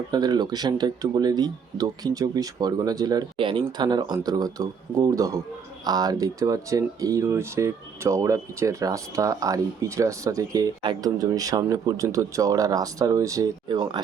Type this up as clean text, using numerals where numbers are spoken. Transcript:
আপনাদের লোকেশনটা একটু বলে দিই, দক্ষিণ 24 পরগনা জেলার ক্যানিং থানার অন্তর্গত গৌড়দহ। আর দেখতে পাচ্ছেন এই রয়েছে চওড়া পিচের রাস্তা, আর এই পিচ রাস্তা থেকে একদম জমির সামনে পর্যন্ত চওড়া রাস্তা রয়েছে এবং।